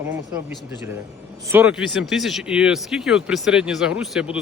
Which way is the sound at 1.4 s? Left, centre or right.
Centre.